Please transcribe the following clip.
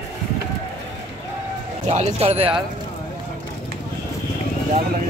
40 कर दे यार।